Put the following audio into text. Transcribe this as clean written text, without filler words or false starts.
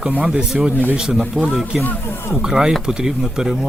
Команди сьогодні вийшли на поле, яким украй потрібна перемога.